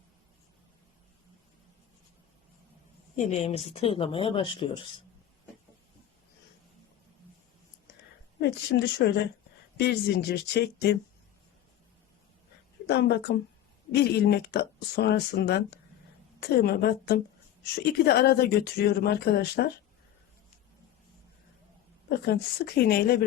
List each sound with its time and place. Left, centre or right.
3.2 s speech: left
8.4 s speech: left
12.9 s speech: left
22.3 s speech: left